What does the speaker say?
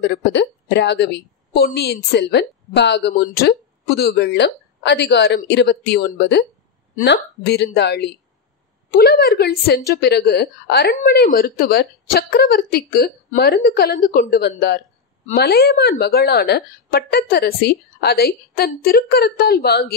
இருப்பது ராகவி. பொன்னியின் செல்வன் பாகம் 1, புது வெள்ளம், அதிகாரம் 29, நம் விருந்தாளி. புலவர்கள் சென்ற பிறகு அரண்மனை மருத்துவர் சக்கரவர்த்திக்கு மருந்து கலந்து கொண்டு வந்தார். மலையமான் மகளான பட்டத்தரசி அதை தன் திருக்கரத்தால் வாங்கி